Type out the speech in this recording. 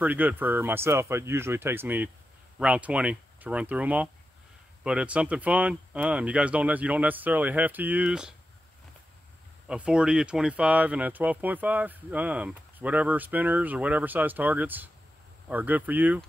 Pretty good for myself. It usually takes me around 20 to run through them all, but it's something fun. You guys don't necessarily have to use a 40, a 25, and a 12.5. Whatever spinners or whatever size targets are good for you.